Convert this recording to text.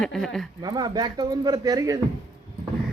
ಮಾಮ, ಬ್ಯಾಗ್ ತಗೊಂಡ್ ಬರುತ್ತೆ ಯಾರಿಗೆ?